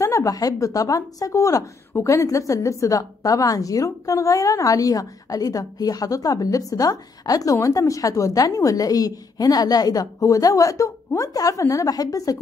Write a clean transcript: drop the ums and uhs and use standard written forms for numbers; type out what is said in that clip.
أنا بحب طبعا ساكورا، وكانت لابسه اللبس ده. طبعا جيرو كان غيران عليها، قال إيه ده هي هتطلع باللبس ده؟ قالت له هو انت مش هتودعني ولا إيه؟ هنا قال لها إيه ده هو ده وقته؟ هو انت عارفه ان أنا بحب ساكورا.